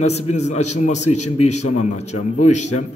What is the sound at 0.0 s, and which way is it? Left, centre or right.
A man's voice, left.